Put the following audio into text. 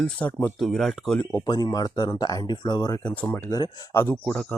Salt ಮತ್ತು Virat Kohli opening ಮಾಡ್ತಾರಂತ Andy flower confirm ಮಾಡಿದ್ದಾರೆ. ಅದು ಕೂಡ.